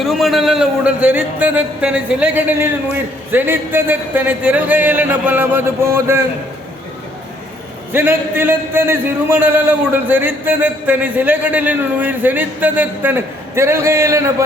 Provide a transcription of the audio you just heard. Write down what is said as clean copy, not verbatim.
திருமணல உடல் செரித்ததெத்தனை சிலைகடலின் உயிர் செனித்ததெத்தனை திரள்கையிலென பலவது போத. சினத்திலெத்தனை சிறுமணலல உடல் செரித்ததெத்தனை சிலைகடலின் உயிர் செனித்ததெத்தனை திரள்கையிலென.